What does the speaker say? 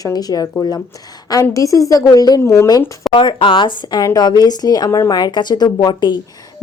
সঙ্গে শেয়ার করলাম। And this is the golden moment for us and obviously আমার মায়ের কাছে তো বটেই।